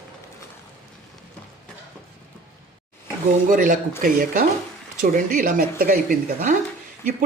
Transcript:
గోంగూర ఇలా కుక్ అయ్యాక చూడండి, ఇలా మెత్తగా అయిపోయింది కదా. ఇప్పుడు